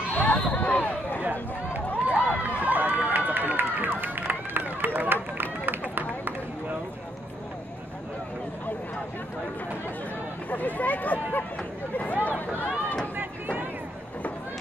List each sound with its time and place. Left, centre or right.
0.3 s a sound: left
2.0 s run: right
10.5 s speech: left
13.1 s run: right